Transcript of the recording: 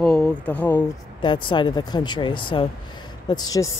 whole that side of the country. So let's just